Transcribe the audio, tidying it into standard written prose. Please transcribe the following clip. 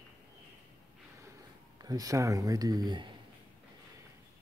ท่านสร้างไว้ดี